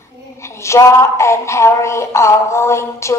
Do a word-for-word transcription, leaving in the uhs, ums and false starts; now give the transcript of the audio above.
George and Harry are going to.